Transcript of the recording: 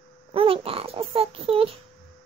Oh my gosh, it's so cute.